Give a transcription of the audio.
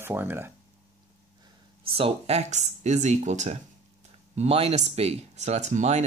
Formula. So x is equal to minus b, so that's minus